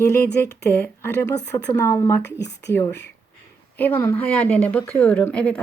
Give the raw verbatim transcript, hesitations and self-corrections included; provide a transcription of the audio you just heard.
Gelecekte araba satın almak istiyor. Eva'nın hayallerine bakıyorum. Evet.